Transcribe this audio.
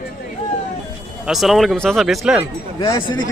আসসালামু আলাইকুম চাচা, বেচলেন?